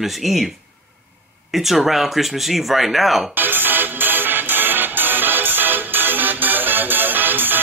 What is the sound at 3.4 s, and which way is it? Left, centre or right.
Music, right.